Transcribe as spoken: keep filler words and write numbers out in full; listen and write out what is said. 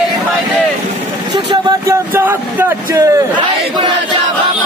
शिक्षा भारती आमच्या हक्काचे.